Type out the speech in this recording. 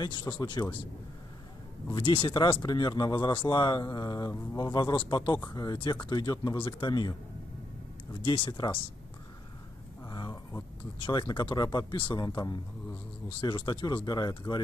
Знаете, что случилось? В 10 раз примерно возрос поток тех, кто идет на вазэктомию. В 10 раз. Вот человек, на которого я подписан, он там свежую статью разбирает, говорит,